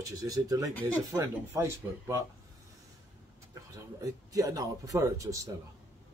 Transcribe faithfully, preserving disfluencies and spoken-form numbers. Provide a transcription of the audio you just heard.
Watches this, he'd delete me as a friend on Facebook, but I don't, it, yeah, no, I prefer it to Stella.